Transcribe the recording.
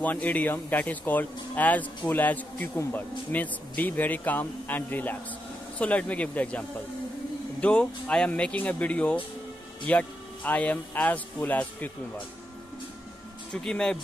One idiom that is called as cool as cucumber, means be very calm and relax. So let me give the example. Though I am making a video, yet I am as cool as cucumber. चूँकि मैं